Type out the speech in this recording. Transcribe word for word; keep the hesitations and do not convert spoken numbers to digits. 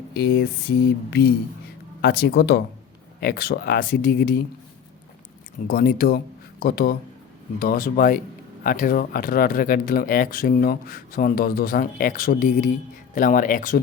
A C B আছে কত? একশো আশি ডিগ্রি। গণিত কত? দশ বাই আঠেরো, আঠেরো আঠেরো কাটিয়ে দিলাম, এক শূন্য সমান দশ দশাং একশো ডিগ্রি। তাহলে আমার একশো।